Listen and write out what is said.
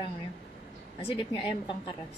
Ni. Masih dia punya ayam bukan keras.